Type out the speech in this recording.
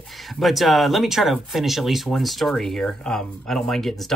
But let me try to finish at least one story here. I don't mind getting stuck.